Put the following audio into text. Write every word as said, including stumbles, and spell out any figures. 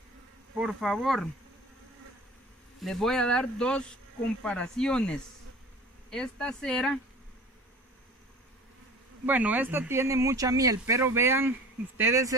Por favor, les voy a dar dos comparaciones. Esta cera, bueno, esta tiene mucha miel, pero vean ustedes.